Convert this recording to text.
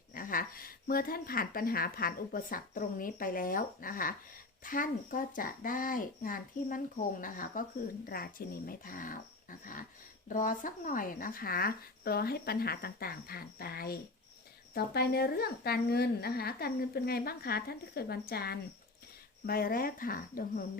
นะคะ เมื่อท่านผ่านปัญหาผ่านอุปสรรคตรงนี้ไปแล้วนะคะ ท่านก็จะได้งานที่มั่นคงนะคะ ก็คือราชินีไม้เท้านะคะ รอสักหน่อยนะคะ รอให้ปัญหาต่างๆผ่านไป ต่อไปในเรื่องการเงินนะคะ การเงินเป็นไงบ้างคะท่านที่เกิดวันจันทร์ ใบแรกค่ะ The Hermit.